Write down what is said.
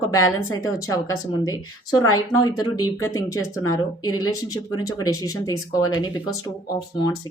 ఒక బ్యాలెన్స్ అయితే వచ్చే అవకాశం ఉంది. So, right now ఇద్దరు డీప్గా థింక్ చేస్తున్నారు ఈ రిలేషన్షిప్ గురించి ఒక డెసిషన్ తీసుకోవాలని. Because two of wands.